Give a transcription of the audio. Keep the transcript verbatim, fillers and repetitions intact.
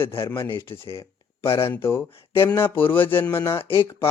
ધર્મનિષ્ઠ છે, પરંતુ તેમના પૂર્વજન્મના એક.